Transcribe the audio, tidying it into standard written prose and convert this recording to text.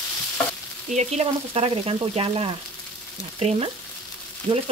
Y aquí le vamos a estar agregando ya la crema. Yo le estoy